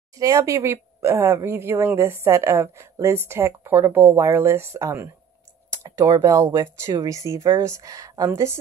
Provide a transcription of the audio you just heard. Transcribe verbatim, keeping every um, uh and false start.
Today I'll be re uh, reviewing this set of Liztek portable wireless um, doorbell with two receivers. Um, this